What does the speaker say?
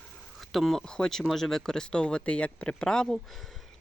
Хто хоче, може використовувати як приправу.